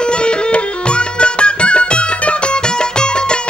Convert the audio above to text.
(no speech)